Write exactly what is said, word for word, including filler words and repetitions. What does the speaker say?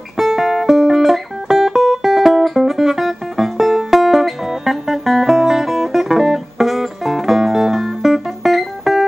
(no speech)